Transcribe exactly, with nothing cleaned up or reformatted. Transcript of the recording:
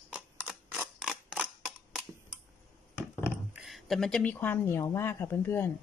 แต่มันจะมีความเหนียวมากค่ะเพื่อนๆ